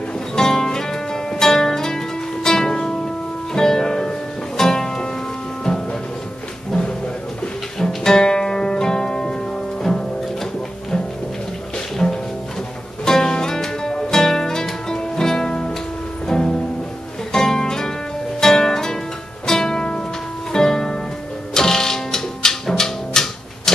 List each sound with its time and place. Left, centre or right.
0.4 s music: centre
6.7 s a sound: left
7.8 s music: centre
12.0 s music: centre